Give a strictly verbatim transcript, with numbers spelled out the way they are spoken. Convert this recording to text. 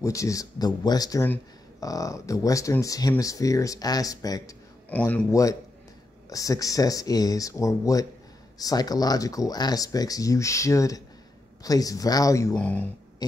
Which is the Western, uh, the Western Hemisphere's aspect on what success is or what psychological aspects you should place value on.